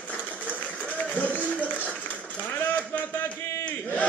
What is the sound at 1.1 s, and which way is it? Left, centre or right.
Run, left.